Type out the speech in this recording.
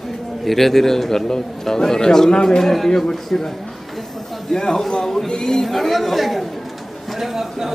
धीरे धीरे कर लो, चाहो तो रेस्ट। चलना मेरे लिए मुश्किल है। जय हो बाबूजी।